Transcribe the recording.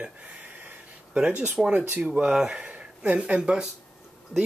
But I just wanted to, and bust.